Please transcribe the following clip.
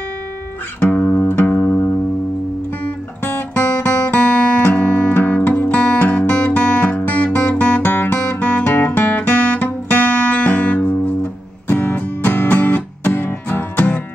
(no speech)